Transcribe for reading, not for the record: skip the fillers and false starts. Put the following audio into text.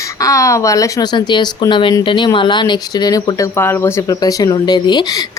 ఆ వరలక్ష్మి వ్రతం చేసుకున్న వెంటనే మళ్ళీ నెక్స్ట్ డేనే పుట్టకు పాలు పోసే ప్రిపరేషన్లు ఉండేది.